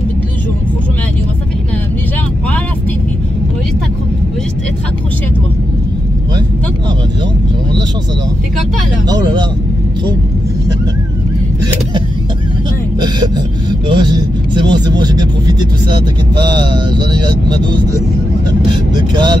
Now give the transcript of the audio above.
نبدلو جو، نخرجوا معاه اليوم. صافي حنا ملي جا نبقاو لاصقين فيه. On va juste être accroché à toi. Ouais. Ah bah dis donc, j'ai vraiment de la chance alors. T'es content là? Oh là là, trop. Ouais, c'est bon, j'ai bien profité de tout ça, t'inquiète pas, j'en ai eu ma dose de calme.